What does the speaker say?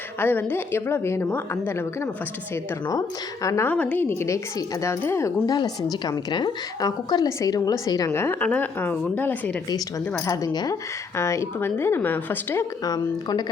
அது வந்து எவ்வளோ வேணுமோ அந்த அளவுக்கு நம்ம ஃபஸ்ட்டு சேர்த்துடணும். நான் வந்து இன்றைக்கி டேக்ஸி, அதாவது குண்டாவில் செஞ்சு காமிக்கிறேன். குக்கரில் செய்கிறவங்களும் செய்கிறாங்க, ஆனால் குண்டாவில் செய்கிற டேஸ்ட் வந்து வராதுங்க. இப்போ வந்து நம்ம ஃபஸ்ட்டு கொண்டைக்கடலை.